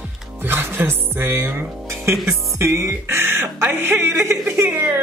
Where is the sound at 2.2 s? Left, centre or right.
Right.